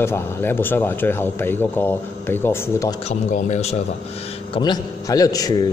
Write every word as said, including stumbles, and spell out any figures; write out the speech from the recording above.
另一部 server 最後俾嗰個俾嗰個 foo dot com 嗰個 mail server。咁咧喺呢度傳。